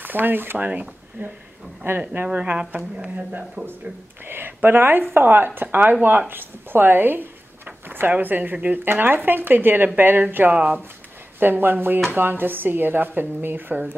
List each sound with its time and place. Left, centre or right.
0.0 s speech: right
1.8 s speech: right
2.3 s speech: right
4.3 s speech: right